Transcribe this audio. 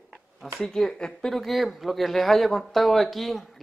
Así que espero que lo que les haya contado aquí.